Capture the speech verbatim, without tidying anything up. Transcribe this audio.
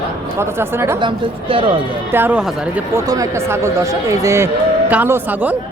কত চাচ্ছেন এটা? দাম চাচ্ছি তেরো হাজার। তেরো হাজার। এই যে প্রথম একটা ছাগল দর্শক, এই যে কালো ছাগল।